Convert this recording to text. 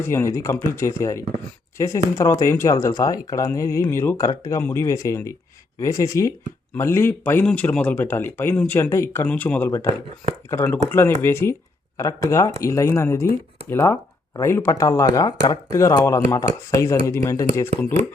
అనేది కంప్లీట్ చేసేయాలి. చేసేసిన తర్వాత ఏం చేయాలో తెలుసా? ఇక్కడ అనేది మీరు కరెక్ట్గా ముడి వేసేయండి. వేసేసి మళ్ళీ పైనుంచి మొదలు పెట్టాలి. పైనుంచి అంటే ఇక్కడ నుంచి మొదలు పెట్టాలి. ఇక్కడ రెండు కుట్లు అనేవి వేసి కరెక్ట్గా ఈ లైన్ అనేది ఇలా రైలు పట్టాల్లాగా కరెక్ట్గా రావాలన్నమాట. సైజ్ అనేది మెయింటైన్ చేసుకుంటూ.